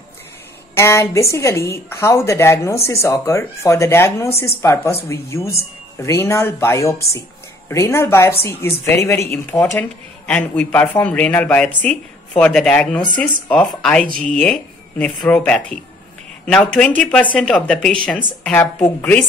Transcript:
And basically how the diagnosis occur, for the diagnosis purpose we use renal biopsy. Renal biopsy is very, very important, and we perform renal biopsy for the diagnosis of IgA nephropathy. Now 20% of the patients have progressive